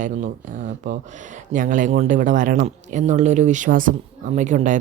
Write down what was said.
അപ്പോൾ ഞങ്ങളെയും കൊണ്ട് ഇവിടെ വരണം എന്നുള്ളൊരു വിശ്വാസം അമ്മയ്ക്കുണ്ടായിരുന്നു.